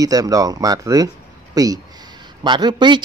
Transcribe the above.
តែម្ដងបាទឬ2បាទឬ2។